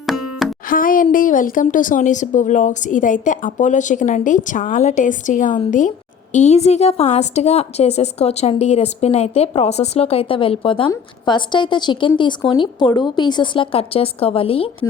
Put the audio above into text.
Hi అండి, welcome to Sony Subbu vlogs. ఇదైతే Apollo chicken అండి, చాలా టేస్టీగా ఉంది. ఈజీగా ఫాస్ట్గా చేసేసుకోవచ్చండి ఈ రెసిపీని అయితే. ప్రాసెస్లోకి అయితే వెళ్ళిపోదాం. ఫస్ట్ అయితే చికెన్ తీసుకొని పొడవు పీసెస్లా కట్ చేసుకోవాలి.